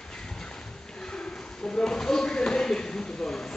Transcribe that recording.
Kom Robert ook meteen mee met de voeten van je.